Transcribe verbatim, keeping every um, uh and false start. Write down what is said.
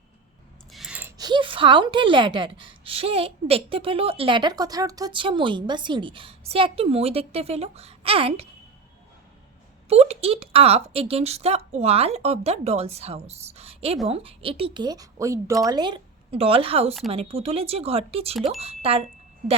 He found a ladder. সে দেখতে পেল, ladder কথার অর্থ হচ্ছে মই বা সিঁড়ি। সে একটি মই দেখতে পেল and put it up against the wall of the doll's house, এবং এটিকে ওই ডলের ডল হাউস মানে পুতুলের যে ঘরটি ছিল তার।